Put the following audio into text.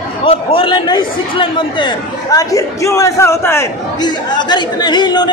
और 4 लेन नहीं 6 लेन बनते हैं। आखिर क्यों ऐसा होता है कि अगर इतने ही इन्होंने।